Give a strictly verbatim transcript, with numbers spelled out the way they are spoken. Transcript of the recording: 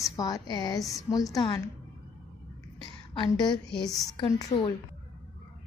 Far as Multan under his control.